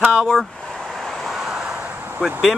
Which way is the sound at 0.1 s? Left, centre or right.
Centre.